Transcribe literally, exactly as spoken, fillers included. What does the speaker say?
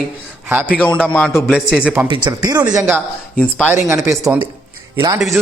హ్యాపీగా ఉండమ్మా అంటూ బ్లెస్ చేసి పంపించిన తీరు నిజంగా ఇన్స్పైరింగ్ అనిపిస్తోంది. ఇలాంటివి.